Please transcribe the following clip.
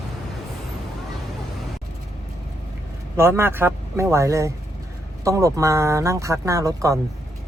ร้อนมากครับ ไม่ไหวเลย ต้องหลบมานั่งพักหน้ารถก่อน